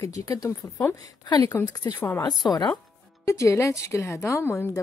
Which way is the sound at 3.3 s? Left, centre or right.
Left.